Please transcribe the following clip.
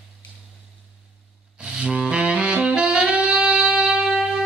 (no speech)